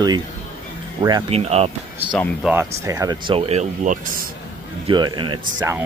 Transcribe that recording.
Really wrapping up some thoughts to have it so it looks good and it sounds.